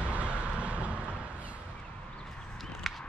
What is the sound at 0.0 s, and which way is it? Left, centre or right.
Vehicle, right.